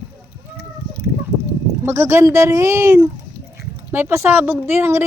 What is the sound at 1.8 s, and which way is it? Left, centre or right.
Speech, right.